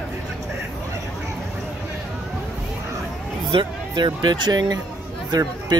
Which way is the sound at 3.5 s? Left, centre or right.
Right.